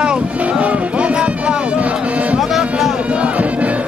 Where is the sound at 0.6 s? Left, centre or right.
Right.